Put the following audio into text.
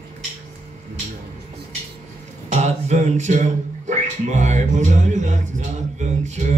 Adventure, my brother, that's adventure.